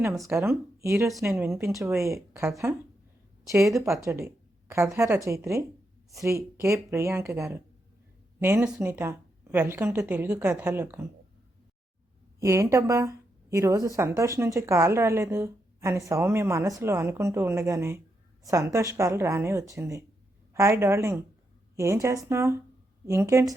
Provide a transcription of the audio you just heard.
నమస్కారం. ఈరోజు నేను వినిపించబోయే కథ చేదు పచ్చడి. కథ రచయిత్రి శ్రీ కె ప్రియాంక గారు. నేను Sunitha. Welcome to Telugu Kathalokam. ఏంటబ్బా ఈరోజు సంతోష్ నుంచి కాల్ రాలేదు అని సౌమ్య మనసులో అనుకుంటూ ఉండగానే సంతోష్ కాల్ రానే వచ్చింది. హాయ్ డార్లింగ్, ఏం చేస్తున్నావు? ఇంకేంటి?